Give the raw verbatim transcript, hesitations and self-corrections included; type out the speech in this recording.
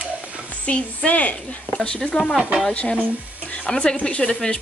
Seasoned. I should just go on my vlog channel. I'm gonna take a picture of the finished.